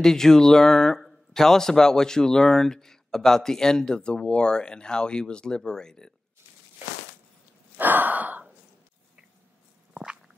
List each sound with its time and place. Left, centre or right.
0.0 s speech: centre
7.7 s sigh: right